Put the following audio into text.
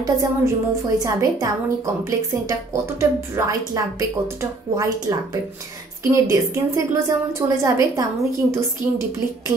যেমন রিমুভ হয়ে যাবে, তেমনই কমপ্লেক্সনটা কতটা ব্রাইট লাগবে, কতটা হোয়াইট লাগবে। স্কিনের ডেড স্কিন সেগুলো যেমন চলে যাবে, তেমনই কিন্তু স্কিন ডিপলি।